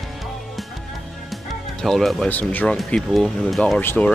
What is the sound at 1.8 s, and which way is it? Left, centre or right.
Music, centre.